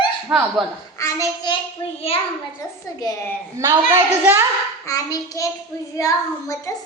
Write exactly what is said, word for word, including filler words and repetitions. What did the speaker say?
हा, बोला. अनिकेत पूजा अहमद सगळे. नाव काय तुझं? अनिकेत पूजा अहमद.